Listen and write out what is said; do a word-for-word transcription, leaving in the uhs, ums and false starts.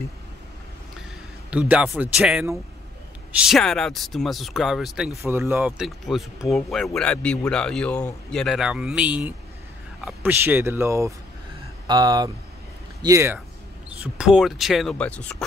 Do that for the channel. Shout outs to my subscribers. Thank you for the love. Thank you for the support. Where would I be without you? Yeah, that I mean. I appreciate the love. Um, yeah. Support the channel by subscribing.